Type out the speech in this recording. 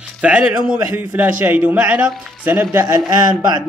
فعلى العموم أحبابي في الله شاهدوا معنا، سنبدأ الآن بعد.